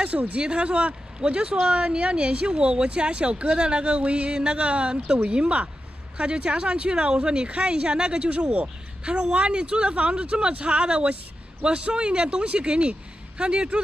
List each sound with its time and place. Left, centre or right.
0.0 s speech: right